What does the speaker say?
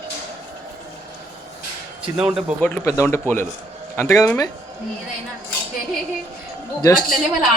చిన్న ఉంటే బొబ్బట్లు, పెద్ద ఉంటే పోలేలు, అంతే కదా మేమే? ఏదైనా. జస్ట్. వాళ్ళ.